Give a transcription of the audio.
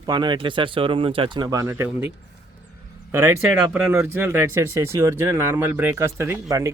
పాన ఎట్లే sir, showroom నుంచి వచ్చిన బానటే ఉంది. Right side apron original, right side chassis original, normal brake వస్తుంది బండి.